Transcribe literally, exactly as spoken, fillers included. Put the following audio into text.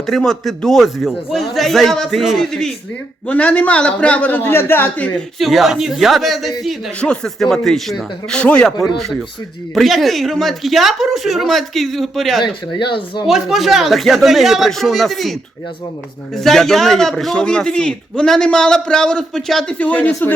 Отримати дозвіл. Ось Це зараз зайти. заява про відвід. Слів. Вона не мала А ви, права товариш розглядати Литвин, сьогодні Я- судове засідання. Що систематично? Порушуєте Що я громадський порядок порушую? в суді. Прийти. Який громадський? Я порушую громадський порядок? Женщина, я з вами Ось, розмовляю. пожалуйста. Так я до неї Заява про прийшов на відвід. суд. Я з вами розмовляю. Я до неї Заява про прийшов на відвід. суд. Вона не мала права розпочати сьогодні Ще раз. судове.